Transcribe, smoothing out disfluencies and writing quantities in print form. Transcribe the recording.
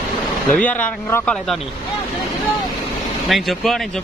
Lho iya arek ngerokok lek Tony. Neng jobo.